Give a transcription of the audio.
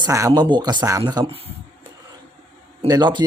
3มาบวกกับ3นะครับ ในรอบที่